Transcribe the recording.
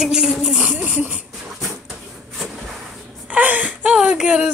Oh, God.